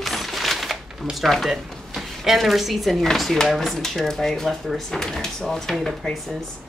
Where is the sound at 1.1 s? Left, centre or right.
Centre.